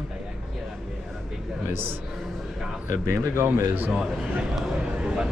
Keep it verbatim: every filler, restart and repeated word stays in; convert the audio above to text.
Mas é bem legal mesmo.